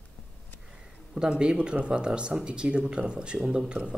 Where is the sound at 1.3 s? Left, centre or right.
Centre.